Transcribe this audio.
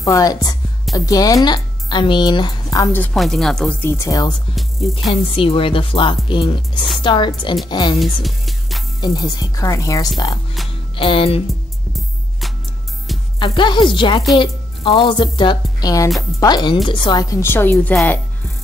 But again, I mean, I'm just pointing out those details. You can see where the flocking starts and ends in his current hairstyle. And I've got his jacket all zipped up and buttoned so I can show you that.